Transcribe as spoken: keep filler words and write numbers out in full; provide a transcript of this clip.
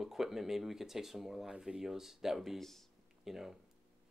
Equipment. Maybe we could take some more live videos. That would be, you know,